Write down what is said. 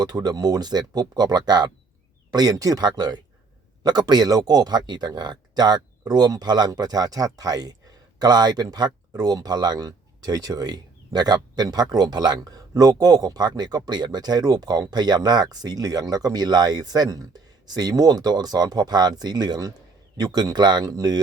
To the Moon เสร็จปุ๊บก็ประกาศ เปลี่ยนชื่อพรรคเลย แล้วก็เปลี่ยนโลโก้พรรคอีกต่างหาก จากรวมพลังประชาชาติไทย กลายเป็นพรรครวมพลังเฉยๆนะครับ เป็นพรรครวมพลัง โลโก้ของพรรคเนี่ยก็เปลี่ยนมาใช้รูปของพญานาคสีเหลือง แล้วก็มีลายเส้น สีม่วงตัวอักษรพอพานสีเหลือง อยู่กึ่งกลางเหนือ